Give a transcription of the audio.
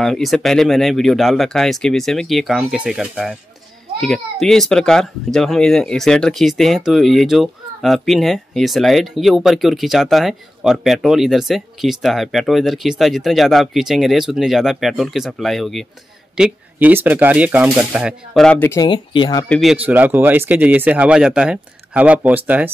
इससे पहले मैंने वीडियो डाल रखा है इसके विषय में कि ये काम कैसे करता है, ठीक है। तो ये इस प्रकार जब हम एक्सेलेरेटर खींचते हैं तो ये जो पिन है, ये स्लाइड, ये ऊपर की ओर खिंचाता है और पेट्रोल इधर से खींचता है, पेट्रोल इधर खींचता है। जितने ज़्यादा आप खींचेंगे रेस उतने ज़्यादा पेट्रोल की सप्लाई होगी, ठीक। ये इस प्रकार ये काम करता है। और आप देखेंगे कि यहाँ पे भी एक सुराख होगा, इसके जरिए से हवा जाता है, हवा पहुँचता है।